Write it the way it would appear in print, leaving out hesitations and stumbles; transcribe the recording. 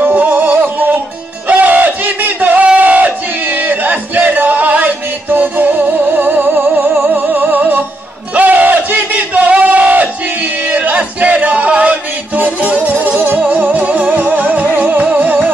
Dođi mi dođi, rastjeraj mi tugu. Dođi mi dođi, rastjeraj mi tugu.